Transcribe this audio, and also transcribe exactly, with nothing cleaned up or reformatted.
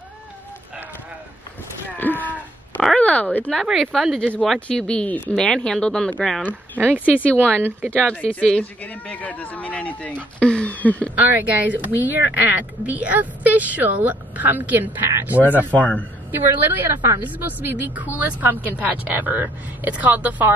Arlo, it's not very fun to just watch you be manhandled on the ground. I think Cece won. Good job, Cece. Just because you're getting bigger doesn't mean anything. All right, guys, we are at the official pumpkin patch. We're at a farm. Yeah, we're literally at a farm. This is supposed to be the coolest pumpkin patch ever. It's called The Farm.